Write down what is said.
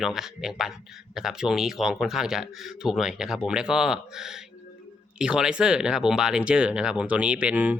น้องอ่ะแบ่งปันนะครับช่วงนี้ของค่อนข้างจะถูกหน่อยนะครับผมแล้วก็ Equalizer นะครับผม Behringer นะครับผมตัวนี้เป็น